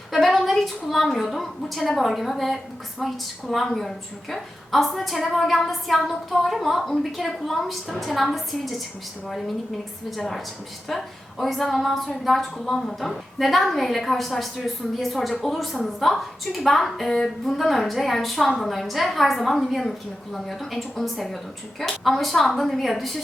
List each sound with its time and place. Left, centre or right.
0.1 s a sound: centre
0.5 s a woman's voice: centre
10.2 s a woman's voice: centre